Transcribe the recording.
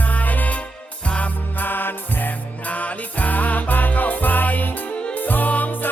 ทำงานแข่งนาฬิกาปาเข้าไป สอง